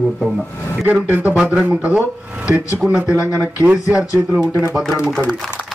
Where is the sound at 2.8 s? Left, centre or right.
Centre.